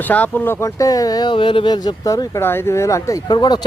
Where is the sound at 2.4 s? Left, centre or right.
Left.